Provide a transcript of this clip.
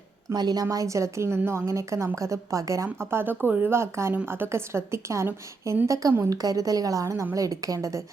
മലിനമായ ജലത്തിൽ നിന്നോ അങ്ങനെയൊക്കെ നമുക്കത് പകരാം. അപ്പോൾ അതൊക്കെ ഒഴിവാക്കാനും അതൊക്കെ ശ്രദ്ധിക്കാനും എന്തൊക്കെ മുൻകരുതലുകളാണ് നമ്മൾ എടുക്കേണ്ടത്?